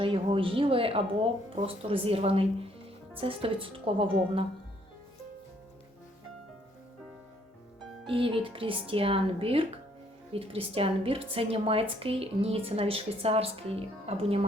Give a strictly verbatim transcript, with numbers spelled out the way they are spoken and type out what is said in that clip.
Його їли або просто розірваний. Це сто відсотків вовна. І від Christian Birk. Від Christian Birk це німецький, ні, це навіть швейцарський або німецький.